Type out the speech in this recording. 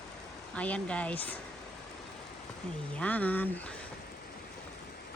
Ayan, guys. Ayan.